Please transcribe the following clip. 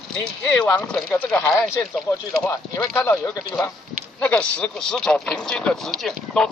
你越往整个这个海岸线走过去的话，你会看到有一个地方，那个石头平均的直径都。